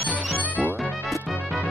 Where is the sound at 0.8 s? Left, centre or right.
Centre.